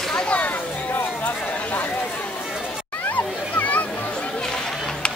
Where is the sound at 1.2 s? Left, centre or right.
Left.